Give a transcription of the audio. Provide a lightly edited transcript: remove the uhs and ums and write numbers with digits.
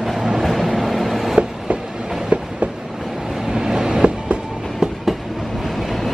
(no speech)